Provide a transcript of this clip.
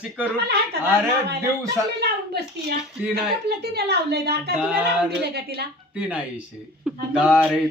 करून मला आहे का दार अरे लावायला? दिवसा तपली लावून बसती या. ती नाही. तपलं तिने लावलंय दार, काय तुला लावून दिलंय का तिला? ती नाही विषय. दार आहे.